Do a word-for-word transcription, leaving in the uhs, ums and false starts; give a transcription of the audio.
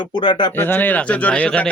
পুরাটা আপনার এখানেই রাখেন ভাই, এখানে।